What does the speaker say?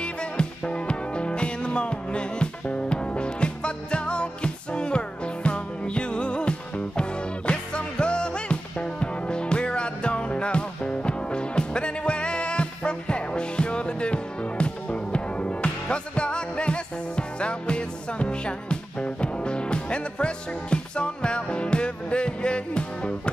Leaving in the morning if I don't get some word from you. Yes, I'm going where I don't know, but anywhere from here I surely do. 'Cause the darkness outweighs the sunshine, and the pressure keeps on mounting every day. Yeah.